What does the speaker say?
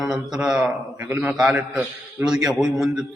ನಂತರ ಹೆಗಲ ಮೇಲೆ ಕಾಲಿಟ್ಟು ಇಳಿದಕ್ಕೆ ಹೋಗಿ ಮುಂದೆ.